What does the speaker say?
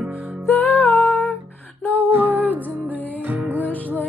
There are no words in the English language.